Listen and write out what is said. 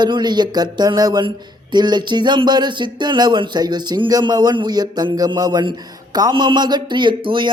அருளிய கர்த்தனவன், தில்லை சிதம்பர சித்தனவன், சைவ சிங்கமவன் உயர் தங்கமவன், காமமகற்றிய தூய.